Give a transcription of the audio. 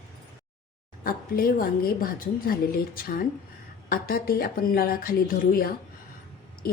आपले वांगे भाजून झालेले छान. आता ते आपण नळाखाली धरूया.